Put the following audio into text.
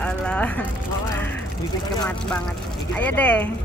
Allah. Nikmat banget. Ayo deh.